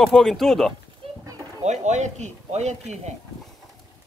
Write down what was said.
Fogo em tudo, ó. Olha aqui, gente.